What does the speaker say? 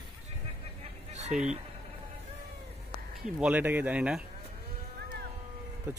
সেই কি বলে এটাকে জানি না। তো।